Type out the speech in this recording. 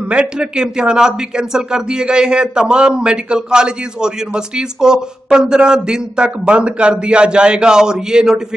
Matric के इम्तिहानात भी cancel कर दिए गए हैं। तमाम मेडिकल कॉलेजेस और यूनिवर्सिटीज को 15 दिन तक बंद कर दिया जाएगा और ये नोटिफिकेशन।